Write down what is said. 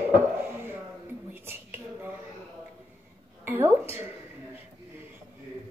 Then we take it out.